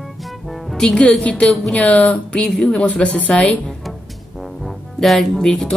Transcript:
Tiga kita punya preview memang sudah selesai. Dan bila kita